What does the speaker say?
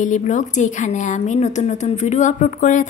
Daily blog, যেখানে আমি নতুন নতুন ভিডিও আপলোড করে।